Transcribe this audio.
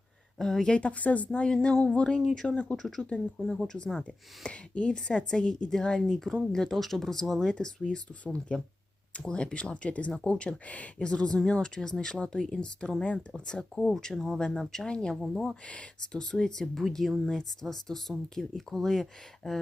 Я і так все знаю, не говори нічого, не хочу чути, не хочу знати. І все, це є ідеальний ґрунт для того, щоб розвалити свої стосунки. Коли я пішла вчитись на коучинг, я зрозуміла, що я знайшла той інструмент, оце коучингове навчання, воно стосується будівництва стосунків. І коли